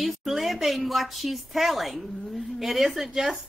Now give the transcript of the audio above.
She's living what she's telling. It isn't just